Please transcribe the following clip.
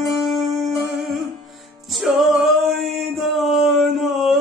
Çaydan.